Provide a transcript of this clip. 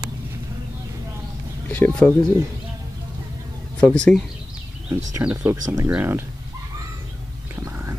Shit focuses. Focusing? I'm just trying to focus on the ground. Come on.